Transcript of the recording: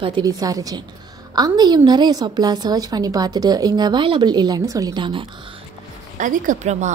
பற்றி விசாரித்தேன். அங்கேயும் நிறைய ஷாப்பில் சர்ச் பண்ணி பார்த்துட்டு இங்கே அவைலபிள் இல்லைன்னு சொல்லிட்டாங்க. அதுக்கப்புறமா.